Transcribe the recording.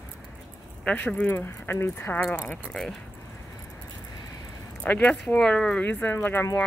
That should be a new tagline for me. I guess for whatever reason, like I'm more